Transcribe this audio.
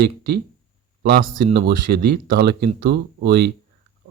একটি প্লাস চিহ্ন বসিয়ে দিই, তাহলে কিন্তু ওই